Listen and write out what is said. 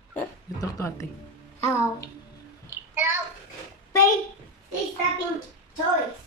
You talk to ate. Hello. Hello. Babe, please stopping toys.